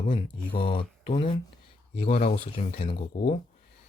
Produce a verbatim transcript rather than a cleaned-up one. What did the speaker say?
이거 또는 이거라고 써주면 되는 거고.